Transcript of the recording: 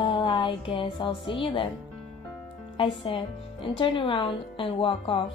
I guess I'll see you then, I said, and turned around and walked off.